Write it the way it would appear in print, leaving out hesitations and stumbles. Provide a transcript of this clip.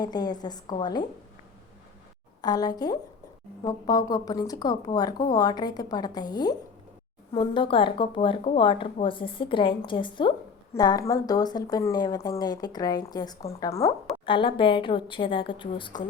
అయితే వేసేసుకోవాలి. అలాగే ముప్పావు కప్పు నుంచి కప్పు వరకు వాటర్ అయితే పడతాయి. ముందు ఒక అరకప్పు వరకు వాటర్ పోసేసి గ్రైండ్ చేస్తూ నార్మల్ దోశల పిండిని ఏ విధంగా అయితే గ్రైండ్ చేసుకుంటామో అలా బ్యాటర్ వచ్చేదాకా చూసుకుని.